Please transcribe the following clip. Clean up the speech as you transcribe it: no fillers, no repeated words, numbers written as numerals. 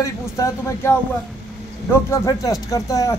पूछता है तुम्हें क्या हुआ, डॉक्टर फिर टेस्ट करता है।